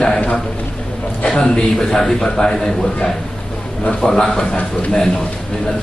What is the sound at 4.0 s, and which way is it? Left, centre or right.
Speech, left.